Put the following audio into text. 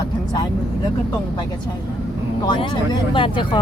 ทางซ้ายมือแล้วก็ตรงไปก็ใช่แล้วก่อนเซเว่น บ้านเจ้าของ